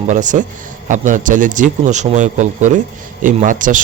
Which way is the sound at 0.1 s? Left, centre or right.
Right.